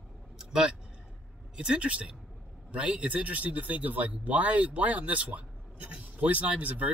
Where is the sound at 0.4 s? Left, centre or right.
Centre.